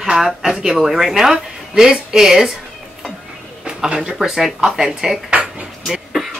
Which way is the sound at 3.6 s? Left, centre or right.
Centre.